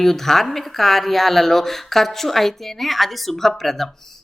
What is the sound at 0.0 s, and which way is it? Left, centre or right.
Speech, centre.